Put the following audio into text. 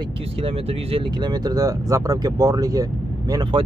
200 kilometr, 150 kilometrda заправка borligi meni.